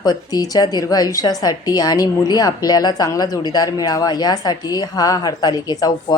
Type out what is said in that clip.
पतीच्या दीर्घ आयुष्यासाठी आणि मुली आपल्याला चांगला जोडीदार मिळावा यासाठी हा हरतालिकेचा उपवास.